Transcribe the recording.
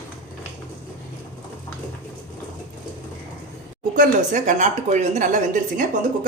குக்கரில் வச்ச நாட்டுக்கோழி வந்து நல்லா வெந்துருச்சுங்க. இப்போ வந்து குக்கர்